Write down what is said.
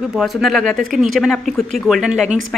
भी बहुत सुंदर लग रहा था। इसके नीचे मैंने अपनी खुद की गोल्डन लेगिंग्स।